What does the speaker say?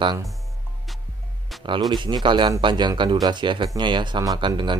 Lalu di sini kalian panjangkan durasi efeknya ya, samakan dengan